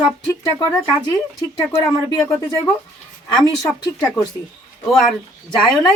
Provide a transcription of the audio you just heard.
সব ঠিকঠাক করে কাজই ঠিকঠাক করে আমার বিয়ে করতে চাইবো, আমি সব ঠিকঠাক করছি, ও আর যায়ও নাই।